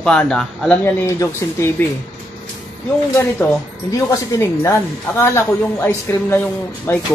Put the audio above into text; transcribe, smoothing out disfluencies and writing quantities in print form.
Pana, alam niya ni Joksin TV. Yung ganito, hindi ko kasi tiningnan. Akala ko yung ice cream na yung may